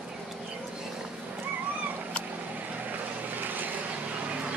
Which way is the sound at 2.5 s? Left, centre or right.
Right.